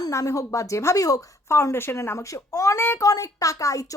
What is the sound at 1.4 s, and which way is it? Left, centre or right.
A woman's voice, left.